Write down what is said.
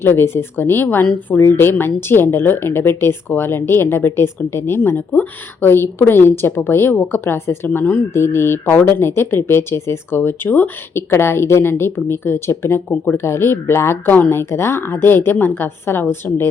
వేసేసుకొని 1 full day మంచి ఎండలో ఎండబెట్టేసుకోవాలండి. ఎండబెట్టేసుకుంటేనే మనకు ఇప్పుడు నేను చెప్పబోయే ఒక ప్రాసెస్లో మనం దీన్ని పౌడర్ని అయితే ప్రిపేర్ చేసేసుకోవచ్చు. ఇక్కడ ఇదేనండి ఇప్పుడు మీకు చెప్పిన కుంకుడుకాయలు బ్లాక్గా ఉన్నాయి కదా, అదే అయితే మనకు అస్సలు అవసరం లేదు.